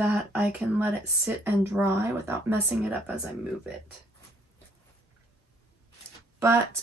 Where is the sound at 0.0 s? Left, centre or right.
Centre.